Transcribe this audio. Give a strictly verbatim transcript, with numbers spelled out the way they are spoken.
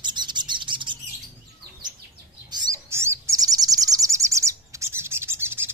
(no speech)